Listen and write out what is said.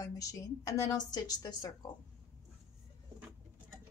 Machine, and then I'll stitch the circle.